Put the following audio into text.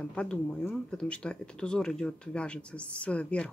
Подумаю, потому что этот узор идет, вяжется сверху.